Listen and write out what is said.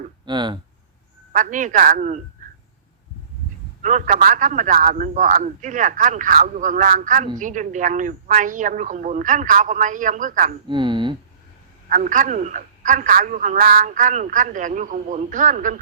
เออ บัดนี้ก็อัน รถกระบะธรรมดาแม่นบ่ อันที่แรกคันขาวอยู่ข้างล่าง คันสีแดงๆ นี่ใหม่เอี่ยมอยู่ข้างบน คันขาวก็ใหม่เอี่ยมคือกัน อันคันขาวอยู่ข้างล่าง คันแดงอยู่ข้างบน เทิร์นกัน